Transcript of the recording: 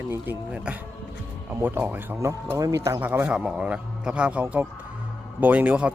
จริงๆเพื่อนอ่ะ เอามดออกให้เขาเนาะเราไม่มีตังค์พาเขาไปหาหมอแล้วนะสภาพเขาก็ โบยังนึกว่าเขา